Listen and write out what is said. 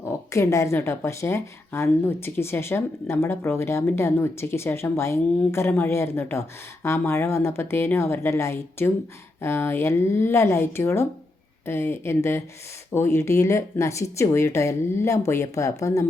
ഒക്കെ ഉണ്ടായിരുന്നു കേട്ടോ. പക്ഷേ അന്ന് ഉച്ചയ്ക്ക് ശേഷം, നമ്മുടെ പ്രോഗ്രാമിന്റെ അന്ന് ഉച്ചയ്ക്ക് ശേഷം ഭയങ്കര മഴയായിരുന്നു കേട്ടോ. ആ മഴ വന്നപ്പോഴത്തേനും അവരുടെ ലൈറ്റും എല്ലാ ലൈറ്റുകളും ഇടിയിൽ നശിച്ചു പോയി കേട്ടോ. എല്ലാം പോയി. അപ്പം.